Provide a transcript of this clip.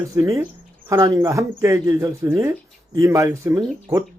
말씀이 하나님과 함께 계셨으니 이 말씀은 곧